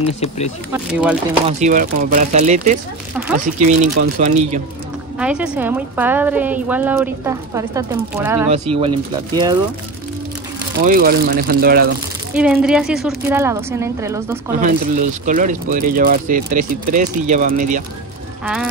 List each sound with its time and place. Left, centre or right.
0.0 s speech: centre
1.6 s speech: right
3.2 s a woman's voice: centre
3.6 s speech: right
5.2 s a woman's voice: centre
10.8 s speech: right
12.4 s a woman's voice: centre
14.6 s speech: right
18.4 s speech: centre